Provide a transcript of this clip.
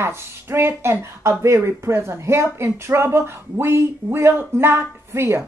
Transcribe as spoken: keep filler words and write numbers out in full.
Strength and a very present help in trouble. We will not fear.